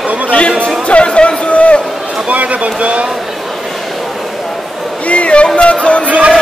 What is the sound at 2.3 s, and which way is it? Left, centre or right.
Speech, right.